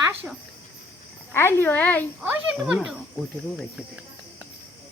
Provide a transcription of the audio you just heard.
আসো। এই লিও, এই। ও সন্টু বন্টু। ওইটারও রেখে দে।